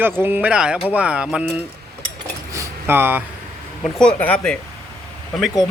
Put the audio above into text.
ก็คงไม่ได้ครับเพราะว่ามัน โคตรนะครับเนี่ย มันไม่กลม